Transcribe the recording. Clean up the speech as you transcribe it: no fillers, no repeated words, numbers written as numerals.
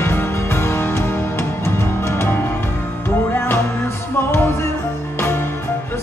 Go down, Miss Moses.